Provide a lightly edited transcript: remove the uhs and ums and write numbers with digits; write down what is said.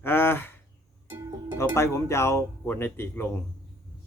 ต่อไปผมจะเอากรดไนตริกลง